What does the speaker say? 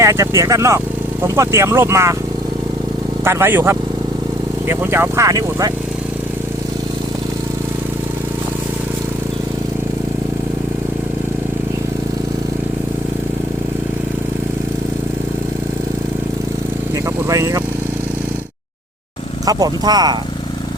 อาจจะเปียกด้านนอก ผมก็เตรียมร่มมา กันไว้อยู่ครับ เดี๋ยวผมจะเอาผ้านี่อุดไว้ นี่ครับอุดไว้อย่างนี้ครับ ครับผมถ้า